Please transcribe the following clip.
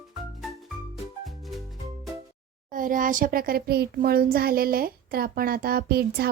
तर अशा प्रकारे पीठ मळून झालेलं आहे. तर आपण आता पीठ.